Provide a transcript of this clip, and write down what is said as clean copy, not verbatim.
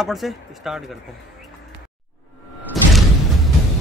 फटाफट से स्टार्ट करते हैं।